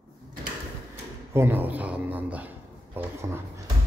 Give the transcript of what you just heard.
Qonaq otağından da balkona.